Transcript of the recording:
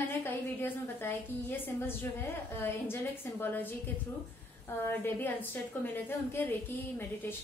मैंने कई वीडियोस में बताया कि ये सिंबल्स जो है एंजेलिक सिंबोलॉजी के थ्रू डेबी अल्मस्टेड को मिले थे उनके रेकी मेडिटेशन।